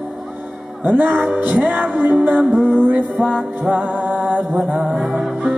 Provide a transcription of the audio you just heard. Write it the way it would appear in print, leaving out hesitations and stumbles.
And I can't remember if I cried when I